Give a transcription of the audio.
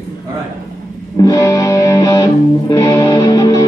All right.